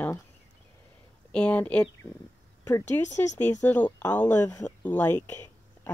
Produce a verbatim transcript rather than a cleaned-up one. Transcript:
And it produces these little olive-like